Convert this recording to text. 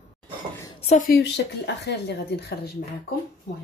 صافي، والشكل الأخير اللي غادي نخرج معكم. المهم.